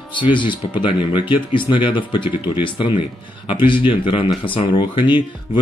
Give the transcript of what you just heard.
В связи с попаданием ракет и снарядов по территории страны. А президент Ирана Хасан Роухани